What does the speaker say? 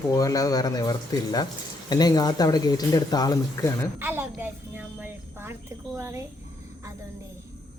പോകാല്ലാതെ വേറെ നിവർത്തിയില്ല. എന്നെ ഇങ്ങാത്ത അവിടെ ഗേറ്റിന്റെ അടുത്ത് ആൾ നിൽക്കുകയാണ്. ഹലോ ഗൈസ്, നമ്മൾ പാടത്തേക്ക് പോവാണ്. അതുകൊണ്ട്.